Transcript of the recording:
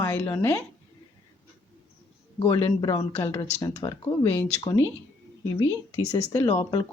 ఆయిల్లోనే golden brown colour వచ్చినంత వరకు వేయించుకొని ఇవి తీసేస్తే లోపల.